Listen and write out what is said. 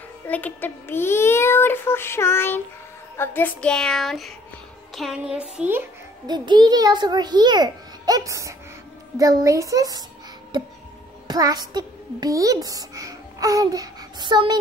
Look at the beautiful shine of this gown. Can you see the details over here? It's the laces, the plastic beads, and so many.